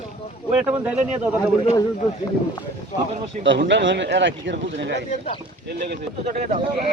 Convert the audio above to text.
ওই একটা ঢেলে নিয়ে দাও। হুন্ডা এরা কি করে বুঝে না।